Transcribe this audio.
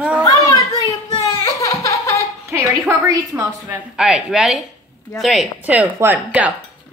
I want to take a bit. Okay, ready? Whoever eats most of it. All right, you ready? Yep. 3, 2, 1, go.